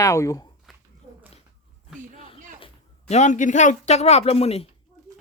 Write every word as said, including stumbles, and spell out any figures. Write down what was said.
ข้าวอยู่ ย้อนกินข้าวจักรอบแล้วมื้อนี่